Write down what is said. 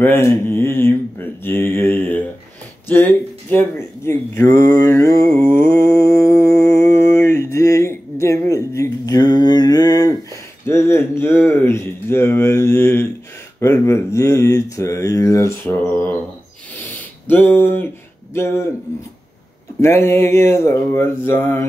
Baan idinba digaya. Digdaba digtoonow, digdaba digtoonow, dadandoori dabadeed barbardirita ila soo. Dariiqyada wadaan.